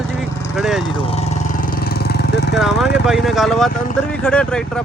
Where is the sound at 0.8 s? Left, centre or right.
Centre.